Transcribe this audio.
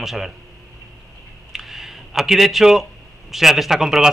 Vamos a ver. Aquí de hecho se hace esta comprobación.